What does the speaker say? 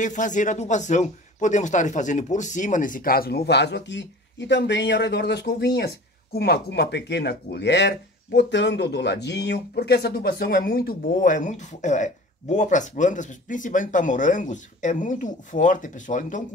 Fazer adubação. Podemos estar fazendo por cima, nesse caso no vaso aqui, e também ao redor das covinhas, com uma pequena colher, botando do ladinho, porque essa adubação é muito boa, é muito boa para as plantas, principalmente para morangos, é muito forte, pessoal. Então,